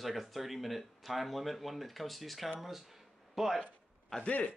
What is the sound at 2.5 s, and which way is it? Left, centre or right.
Speech, centre.